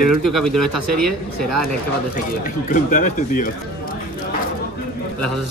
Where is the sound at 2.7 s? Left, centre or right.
Left.